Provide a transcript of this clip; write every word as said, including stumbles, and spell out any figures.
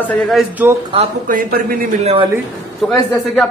है गाइस जो आपको कहीं पर भी नहीं मिलने वाली। तो गाइस जैसे कि आप।